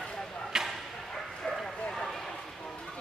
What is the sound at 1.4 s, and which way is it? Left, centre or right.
Bow-wow, centre.